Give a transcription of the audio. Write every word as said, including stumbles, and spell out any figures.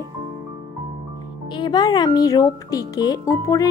এবার আমি রোপটিকে উপরের।